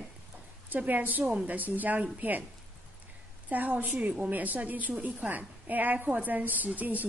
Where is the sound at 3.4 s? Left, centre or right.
Right.